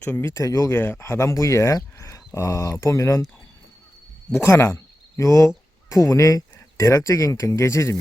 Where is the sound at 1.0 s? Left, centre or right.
Left.